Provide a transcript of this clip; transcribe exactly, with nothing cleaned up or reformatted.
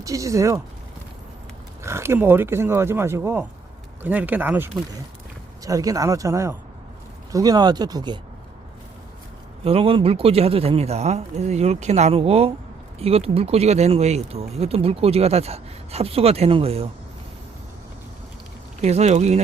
찢으세요. 크게 뭐 어렵게 생각하지 마시고 그냥 이렇게 나누시면 돼. 자, 이렇게 나눴잖아요. 두 개 나왔죠, 두 개. 이런 거는 물꽂이 해도 됩니다. 그래서 이렇게 나누고 이것도 물꽂이가 되는 거예요. 이것도 이것도 물꽂이가 다 삽수가 되는 거예요. 그래서 여기 그냥.